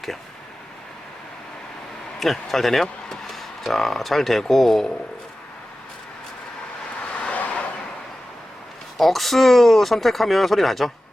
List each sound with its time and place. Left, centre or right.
2.1 s speech: centre
7.2 s vehicle: left
9.0 s speech: centre